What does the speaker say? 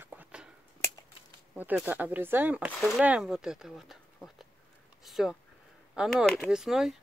Вот это обрезаем, оставляем вот это вот. Вот. Все. Оно весной.